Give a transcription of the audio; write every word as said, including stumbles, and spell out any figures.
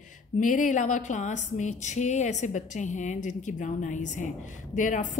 मेरे अलावा क्लास में छः ऐसे बच्चे हैं जिनकी ब्राउन आइज़ हैं। There are.